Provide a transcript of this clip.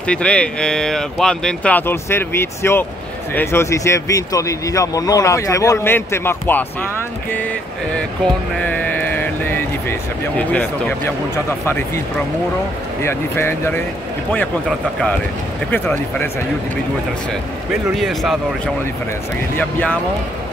Tre, quando è entrato il servizio, sì, si è vinto, diciamo, non agevolmente, ma quasi. Ma anche con le difese abbiamo visto che abbiamo cominciato a fare filtro a muro e a difendere e poi a contrattaccare, e questa è la differenza negli ultimi 2 o 3 set. Quello lì è stato, diciamo, la differenza, che li abbiamo.